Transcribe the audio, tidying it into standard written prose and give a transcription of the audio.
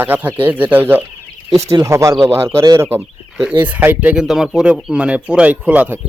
ঢাকা থাকে, যেটা ওই যে স্টিল হপার ব্যবহার করে এরকম। তো এই সাইডটা কিন্তু আমার পুরো মানে পুরাই খোলা থাকে।